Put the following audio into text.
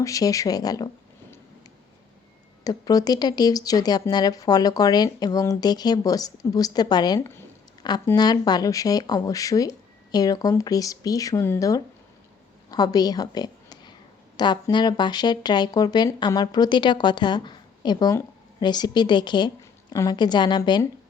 শেষ হয়ে গেল। তো প্রতিটা টিপস যদি আপনারা ফলো করেন এবং দেখে বুঝতে পারেন, আপনার বালুশাহী অবশ্যই এরকম ক্রিস্পি সুন্দর হবেই হবে। তো আপনারা বাসায় ট্রাই করবেন, আমার প্রতিটা কথা এবং রেসিপি দেখে আমাকে জানাবেন।